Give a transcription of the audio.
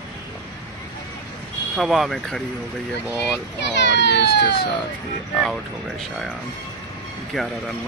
हवा में खड़ी हो गई है बॉल और ये इसके साथ ही आउट हो गए शायान। 11 रन।